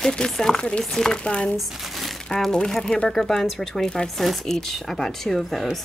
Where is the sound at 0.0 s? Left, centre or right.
Centre.